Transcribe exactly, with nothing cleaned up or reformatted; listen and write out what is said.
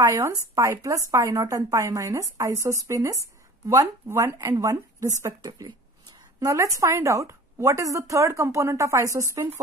Pions pi plus, pi naught and pi minus. Isospin is one, one and one respectively. Now let's find out what is the third component of isospin.